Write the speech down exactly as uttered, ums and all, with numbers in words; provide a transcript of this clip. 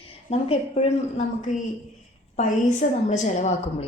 നമുക്കെപ്പോഴും നമുക്ക് ഈ പൈസ നമ്മൾ ചിലവാക്കുമ്പോൾ.